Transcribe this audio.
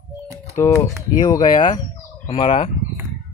तो ये हो गया हमारा।